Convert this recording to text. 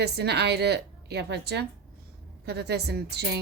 Patatesini ayrı yapacağım. Patatesin şeyin.